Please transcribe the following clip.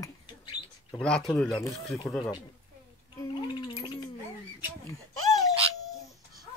এবারে আথ রইলাম স্ত্রী খোটারাম।